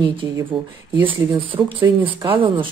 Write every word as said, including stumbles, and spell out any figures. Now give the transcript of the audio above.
Его, если в инструкции не сказано,